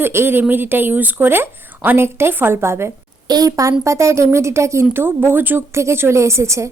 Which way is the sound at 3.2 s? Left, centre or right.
Right.